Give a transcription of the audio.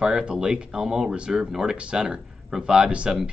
Fire at the Lake Elmo Reserve Nordic Center from 5 to 7